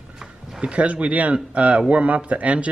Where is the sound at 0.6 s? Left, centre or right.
Right.